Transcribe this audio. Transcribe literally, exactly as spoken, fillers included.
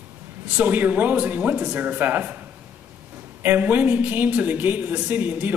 So he arose and he went to Zarephath. And when he came to the gate of the city, indeed